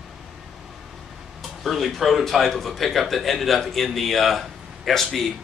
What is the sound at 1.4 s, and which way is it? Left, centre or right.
Speech, centre.